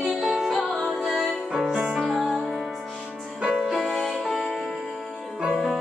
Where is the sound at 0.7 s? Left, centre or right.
Centre.